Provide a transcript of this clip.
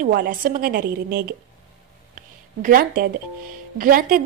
Wala sa mga naririnig. Granted. Granted.